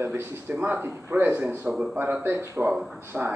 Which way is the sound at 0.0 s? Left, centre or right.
Right.